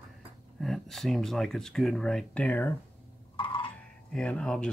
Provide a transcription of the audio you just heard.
That seems like it's good right there. And I'll just